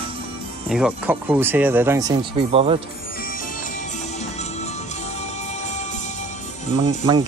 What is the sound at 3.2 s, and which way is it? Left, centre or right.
Music, left.